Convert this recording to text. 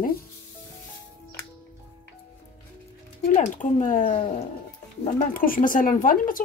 ولا عندكم ما عندكمش مثلا vanille ما.